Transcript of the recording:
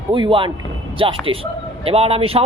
We want justice. এবার আমি।